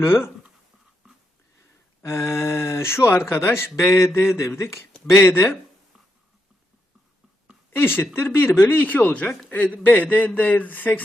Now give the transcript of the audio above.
Şu arkadaş BD dedik. BD eşittir 1 bölü 2 olacak. BD de